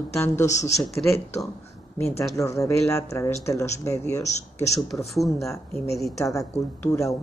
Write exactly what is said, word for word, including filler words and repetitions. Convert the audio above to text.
Ocultando su secreto mientras lo revela a través de los medios que su profunda y meditada cultura.